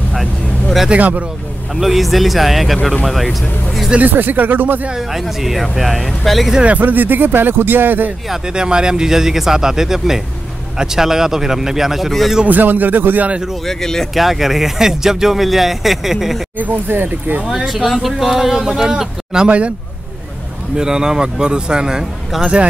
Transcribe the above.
हाँ जी। तो रहते कहाँ पर हो आप लोग? हम लोग ईस्ट दिल्ली से आए हैं, कड़कड़डूमा साइड से। ईस्ट दिल्ली स्पेशली कड़कड़डूमा से आए हो? हाँ जी, यहाँ पे आए हैं। पहले किसी ने रेफरेंस दी थी कि पहले खुद ही आए थे? जी, आते थे हमारे, हम जीजा जी के साथ आते थे अपने, अच्छा लगा तो फिर हमने भी आना शुरू कर जीजा जी को पूछना बंद कर दिया, खुद ही आना शुरू हो गया अकेले। क्या करें, जब जो मिल जाए। ये कौन से हैं टिक्के? चिकन टिक्का या मटन टिक्का। नाम भाईजान? मेरा नाम अकबर हुसैन है। कहाँ से आए?